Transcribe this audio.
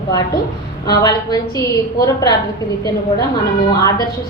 పాటు వాళ్ళకి మంచి పూర్వ ప్రాథమిక విద్యను కూడా మనము ఆదర్శ.